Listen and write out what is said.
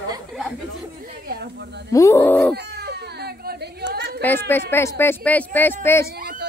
Pez, pez, pez, pez, pez, pez, pez.